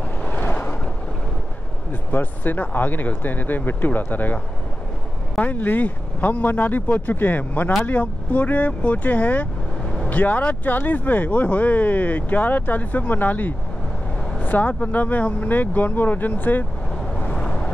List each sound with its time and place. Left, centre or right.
0.4 s a sound: left
1.9 s speech: left
14.4 s vehicle: left
14.7 s speech: left
17.3 s vehicle: left